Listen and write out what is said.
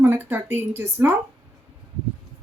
మనకి 30 ఇంచెస్లో.